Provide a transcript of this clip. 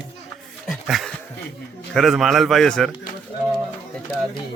खरंच मानायला पाहिजे सर. त्याच्या आधी.